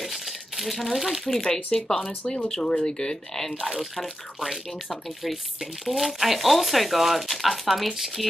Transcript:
Which I know is like pretty basic, but honestly it looked really good and I was kind of craving something pretty simple. I also got a Famichiki